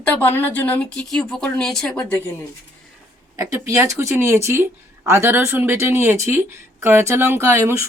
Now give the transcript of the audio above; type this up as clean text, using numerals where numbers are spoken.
তা বানানোর জন্য আমি কি কি উপকরণ নিয়েছি একবার দেখে নিন। একটা পেঁয়াজ কুচি নিয়েছি, আদা রসুন বেটে নিয়েছি, কাঁচা লঙ্কা এবং।